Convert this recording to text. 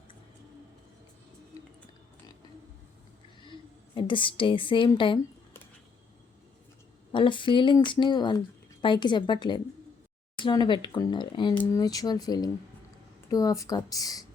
At the same time వాళ్ళ ఫీలింగ్స్ని వాళ్ళు పైకి చెప్పట్లేదు, లోనే పెట్టుకున్నారు. And mutual feeling, Two of Cups.